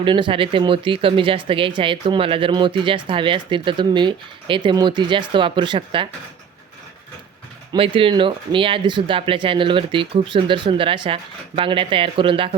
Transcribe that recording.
आवडीनुसार येथे मोती कमी जास्त घ्यायचे आहेत. तुम्हाला जर मोती जास्त हवे असतील तर तुम्ही येथे मोती जास्त वापरू शकता. मैत्रिणींनो, मी याआधीसुद्धा आपल्या चॅनलवरती खूप सुंदर सुंदर अशा बांगड्या तयार करून दाखव.